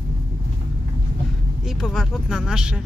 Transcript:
И поворот на наши.